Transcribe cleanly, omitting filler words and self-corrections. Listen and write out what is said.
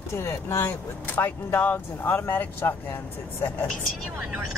At night with fighting dogs and automatic shotguns, it says. Continue on North.